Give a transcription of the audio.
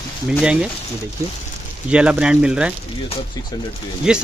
मिल जाएंगे। ये देखिए, ये वाला ब्रांड मिल रहा है। ये सब 600 की रेंज ये।